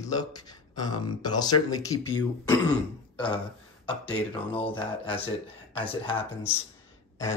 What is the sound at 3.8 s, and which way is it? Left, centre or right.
Speech, centre.